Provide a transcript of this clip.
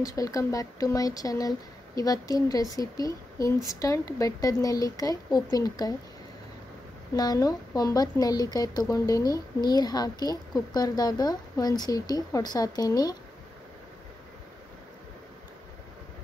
Welcome back to my channel. ಇವತ್ತಿನ recipe instant ಬೆಟ್ಟದ ನೆಲ್ಲಿಕಾಯಿ ಉಪ್ಪಿನಕಾಯಿ. ನಾನು 9 ನೆಲ್ಲಿಕಾಯಿ ತೊಗೊಂಡೀನಿ. ನೀರು ಹಾಕಿ ಕುಕ್ಕರ್ದಾಗ ಒಂದು ಸೀಟಿ ಹೊಡ್ಸಾತೀನಿ.